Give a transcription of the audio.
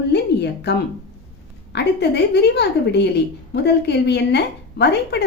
முள்ளின் இயக்கம். அடுத்தது விரிவாக விடையளி. முதல் கேள்வி என்ன? வரைபட